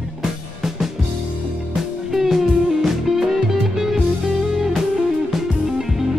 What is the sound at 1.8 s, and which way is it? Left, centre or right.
Music, centre.